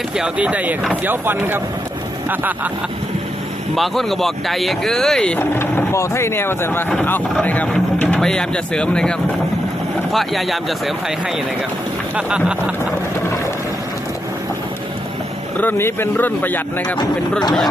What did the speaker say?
เกี่ยวที่ใจเอกเสียวฟันครับ บางคนก็บอกใจเอกเอ้ยบอกไทยแน่มาสั่นมาเอานะครับ พยายามจะเสริมนะครับ พยายามจะเสริมไทยให้นะครับ รุ่นนี้เป็นรุ่นประหยัดนะครับ เป็นรุ่นประหยัด